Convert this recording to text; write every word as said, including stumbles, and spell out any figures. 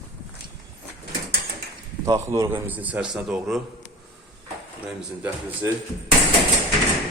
Daxil oluruq evimizin içərisinə doğru. Bu evimizin dəhlizi.